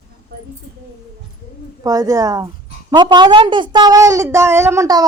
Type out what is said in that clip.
10 మా 10 అంటే ఇస్తావా వెళ్ళిద్దా వెళ్ళమంటావా?